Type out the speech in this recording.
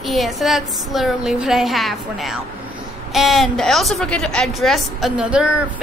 Yeah, so that's literally what I have for now. And I also forget to address another